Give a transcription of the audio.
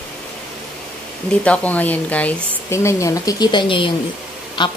Dito ako ngayon, guys. Tingnan nyo, nakikita nyo yung apat.